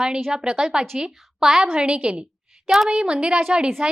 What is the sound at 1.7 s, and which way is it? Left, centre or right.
A woman's voice, right.